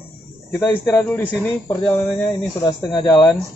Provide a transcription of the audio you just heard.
Kita istirahat dulu di sini, perjalanannya ini sudah setengah jalan.